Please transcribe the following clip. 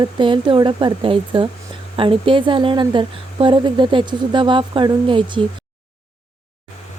परतता येईल तेवढं परतायचं आणि ते झाल्यानंतर परत एकदा त्याचीसुद्धा वाफ काढून घ्यायची.